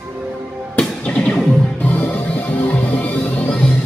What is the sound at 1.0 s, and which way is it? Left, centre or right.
Music, left.